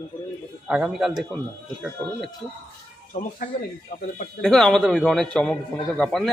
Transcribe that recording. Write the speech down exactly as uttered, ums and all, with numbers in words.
আগামীকাল দেখুন না, অপেক্ষা করুন একটু। চমক থাকবে নাকি আপনাদের প্রার্থী? দেখুন, আমাদের ওই ধরনের চমক চমকের ব্যাপার নেই।